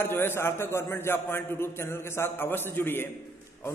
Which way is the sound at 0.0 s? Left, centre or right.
Left.